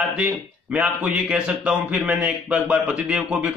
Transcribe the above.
मैं आपको ये कह सकता हूँ। फिर मैंने एक बार पतिदेव को भी।